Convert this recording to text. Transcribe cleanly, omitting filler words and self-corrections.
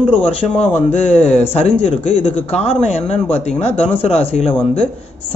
3 வருஷமாக வந்து சரிஞ்சிருக்கு. இதுக்கு காரணம் என்னன்னு பார்த்தீங்கன்னா, தனுசு ராசியில் வந்து